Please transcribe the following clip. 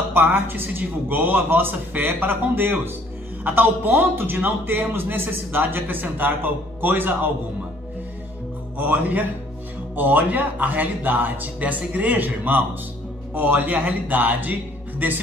Parte se divulgou a vossa fé para com Deus, a tal ponto de não termos necessidade de acrescentar coisa alguma. Olha a realidade dessa igreja, irmãos. Olha a realidade desse